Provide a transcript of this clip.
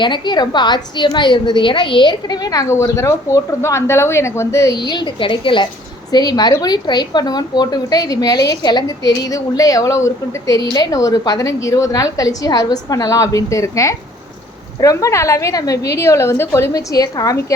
எனக்கே ரொம்ப ஆச்சரியமாக இருந்தது. ஏன்னா ஏற்கனவே நாங்கள் ஒரு தடவை போட்டிருந்தோம், அந்தளவு எனக்கு வந்து ஈல்டு கிடைக்கல. சரி மறுபடியும் ட்ரை பண்ணுவோன்னு போட்டு விட்டேன். இது மேலேயே கிழங்கு தெரியுது, உள்ளே எவ்வளோ இருக்குன்ட்டு தெரியல. இன்னும் ஒரு 15-20 நாள் கழித்து ஹார்வெஸ்ட் பண்ணலாம் அப்படின்ட்டு இருக்கேன். ரொம்ப நாளாகவே நம்ம வீடியோவில் வந்து கொழுமிச்சையை காமிக்க.